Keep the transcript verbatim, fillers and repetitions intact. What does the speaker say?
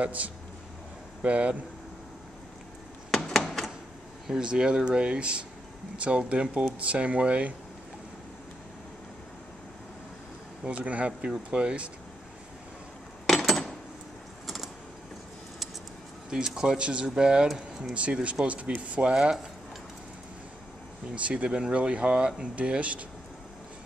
That's bad. Here's the other race. It's all dimpled same way. Those are gonna have to be replaced. These clutches are bad. You can see they're supposed to be flat. You can see they've been really hot and dished.